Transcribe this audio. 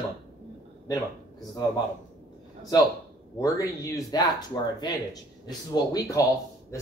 Minimum, because it's not the bottom. So we're going to use that to our advantage. This is what we call the